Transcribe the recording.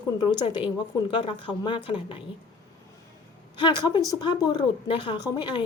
คุณรู้ใจตัวเองว่าคุณก็รักเขามากขนาดไหน หากเขาเป็นสุภาพบุรุษนะคะ เขาไม่อาย